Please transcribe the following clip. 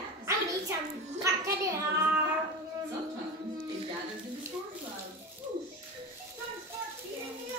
I'm gonna eat some. Sometimes it gathers into storm clouds. Whoosh.